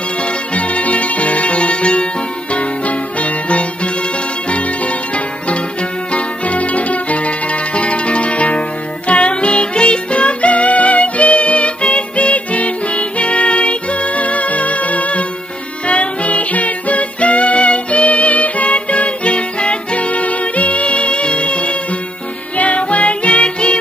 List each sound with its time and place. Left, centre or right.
0.2 s music: left